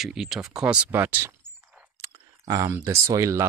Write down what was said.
You eat, of course, but the soil